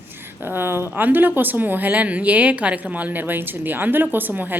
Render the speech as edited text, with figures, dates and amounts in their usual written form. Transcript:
అందుల కోసము హెలెన్ ఏ ఏ కార్యక్రమాలు నిర్వహించింది? అందుల కోసము.